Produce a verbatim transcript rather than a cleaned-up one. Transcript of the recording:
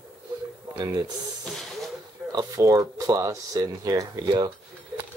And it's a four plus, and here we go.